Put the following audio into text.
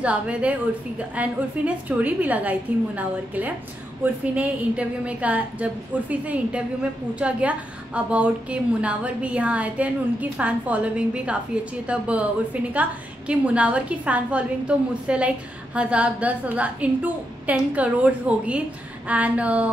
जावेद है उर्फी का, एंड उर्फी ने स्टोरी भी लगाई थी मुनावर के लिए। उर्फी ने इंटरव्यू में कहा, जब उर्फी से इंटरव्यू में पूछा गया अबाउट कि मुनावर भी यहाँ आए थे एंड उनकी फ़ैन फॉलोइंग भी काफ़ी अच्छी है, तब उर्फी ने कहा कि मुनावर की फ़ैन फॉलोइंग तो मुझसे लाइक 1000 10,000 इंटू 10 करोड़ होगी एंड।